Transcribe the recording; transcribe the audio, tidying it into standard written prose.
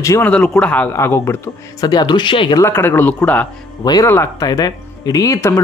ಜೀವನದಲ್ಲೂ ಕೂಡ ಆಗೋಗ್ಬಿಡ್ತು. ಸದ್ಯ ಆ ದೃಶ್ಯ ಎಲ್ಲ ಕಡೆಗಳಲ್ಲೂ ಕೂಡ ವೈರಲ್ ಆಗ್ತಾ ಇದೆ. ಇಡೀ ತಮಿಳು.